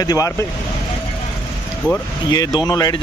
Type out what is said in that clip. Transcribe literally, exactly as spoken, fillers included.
दीवार पे, और ये दोनों लाइट।